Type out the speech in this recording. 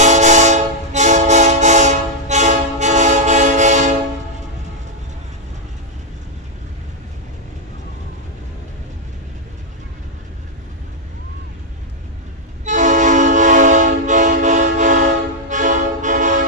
(no speech)